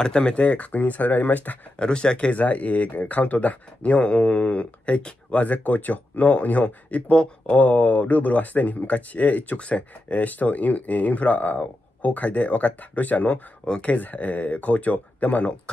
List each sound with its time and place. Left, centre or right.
0.0 s speech: left
0.4 s speech: left
1.8 s speech: left
2.3 s speech: left